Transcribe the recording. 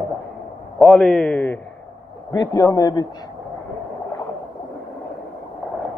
Ali biti or maybe.